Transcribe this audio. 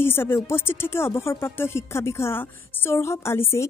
হিচাপে উপস্থিত থাকে অৱসৰপ্ৰাপ্ত শিক্ষা বিষয়া সৌৰভ আলী।